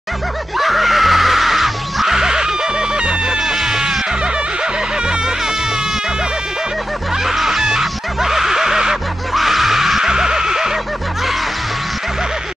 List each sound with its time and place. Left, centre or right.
0.6 s music: centre
2.1 s music: right
3.3 s music: centre
7.2 s snicker: centre
9.3 s music: centre